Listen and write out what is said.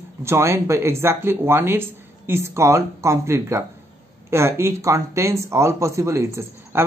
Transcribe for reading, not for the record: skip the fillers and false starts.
Joined by exactly one edge is called complete graph. It contains all possible edges.